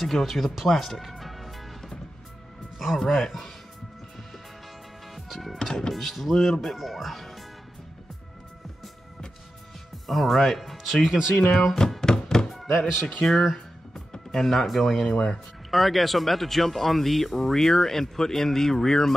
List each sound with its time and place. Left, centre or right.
0.0 s speech: centre
3.0 s speech: centre
5.1 s speech: centre
6.3 s speech: centre
10.0 s speech: centre
11.5 s speech: centre
12.0 s thunk: centre
12.5 s speech: centre
13.9 s music: centre
15.1 s speech: centre